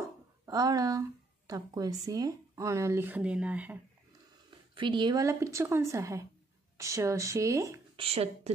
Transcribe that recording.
अण, तो आपको ऐसे अण लिख देना है। फिर ये वाला पिक्चर कौन सा है? क्ष से क्षत्रिय।